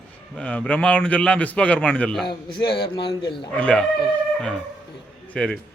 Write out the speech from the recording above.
பிரம்மாவுன்னு சொல்லலாம், விஸ்வகர்மான்னு சொல்லலாம். விஸ்வகர்மான்னு சொல்லலாம். இல்லையா? சரி.